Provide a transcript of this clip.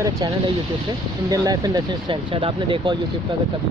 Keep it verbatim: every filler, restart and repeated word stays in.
मेरा चैनल है यूट्यूब पे, Indian life and Russian style, शायद आपने देखा हो यूट्यूब पे अगर कभी।